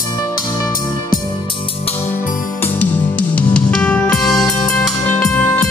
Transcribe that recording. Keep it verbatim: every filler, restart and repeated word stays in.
(no speech)